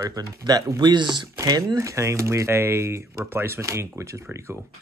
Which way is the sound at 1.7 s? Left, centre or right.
Right.